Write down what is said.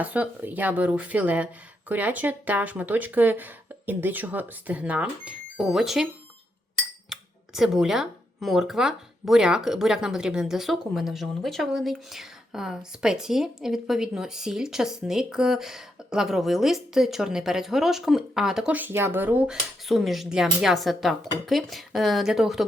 Я беру філе куряче та шматочки індичого стегна, овочі, цибуля, морква, буряк. Буряк нам потрібен для соку, у мене вже він вичавлений. Спеції, відповідно, сіль, часник, лавровий лист, чорний перець горошком, а також я беру суміш для м'яса та курки. Для того, хто